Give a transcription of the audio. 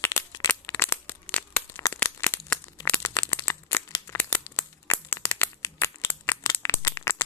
(no speech)